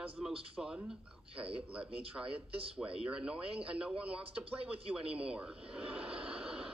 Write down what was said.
Has the most fun. Okay, let me try it this way. You're annoying and no one wants to play with you anymore.